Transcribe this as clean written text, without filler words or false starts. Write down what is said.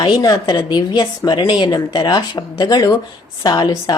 ಸಾಯಿನಾಥರ ದಿವ್ಯ ಸ್ಮರಣೆಯ ನಂತರ ಶಬ್ದಗಳು ಸಾಲು.